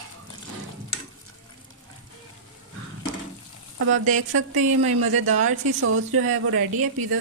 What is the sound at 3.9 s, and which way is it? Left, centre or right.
A woman's voice, right.